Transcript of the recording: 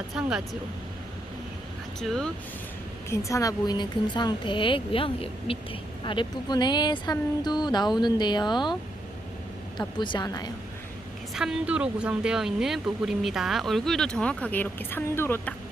마찬가지로 아주 괜찮아 보이는 금 상태고요. 밑에 아랫부분에 삼두 나오는데요. 나쁘지 않아요. 3두로 구성되어 있는 뽀글입니다. 얼굴도 정확하게 이렇게 3두로 딱